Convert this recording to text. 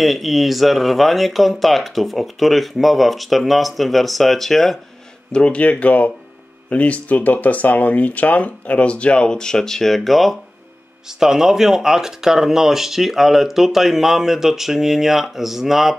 I zerwanie kontaktów, o których mowa w 14 wersecie drugiego listu do Tesaloniczan, rozdziału 3, stanowią akt karności, ale tutaj mamy do czynienia z